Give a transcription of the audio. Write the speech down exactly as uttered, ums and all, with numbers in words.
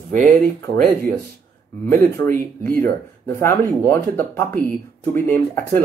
Very courageous military leader. The family wanted the puppy to be named Attila.